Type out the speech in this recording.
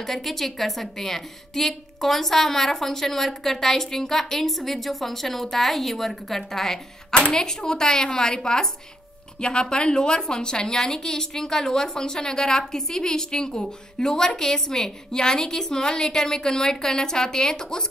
करके चेक कर सकते हैं। तो ये कौन सा हमारा फंक्शन वर्क करता है स्ट्रिंग का, इंड्स विद जो फंक्शन होता है ये वर्क करता है। अब नेक्स्ट होता है हमारे पास यहाँ पर लोअर फंक्शन, यानी कि स्ट्रिंग का लोअर फंक्शन। अगर आप किसी भी स्ट्रिंग को लोअर केस में यानी कि स्मॉल लेटर में कन्वर्ट करना चाहते हैं तो उस